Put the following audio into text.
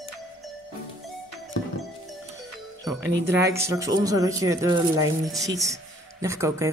Zo, en die draai ik straks om zodat je de lijm niet ziet. Leg ik ook even.